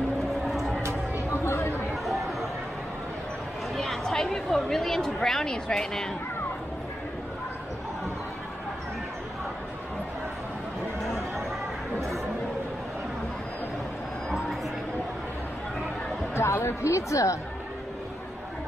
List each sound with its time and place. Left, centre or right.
0.5 s music: centre
1.3 s a sound: left
3.7 s a woman's voice: centre
16.3 s speech: left